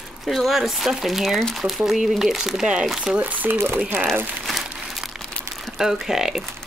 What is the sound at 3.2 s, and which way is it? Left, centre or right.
Speech, right.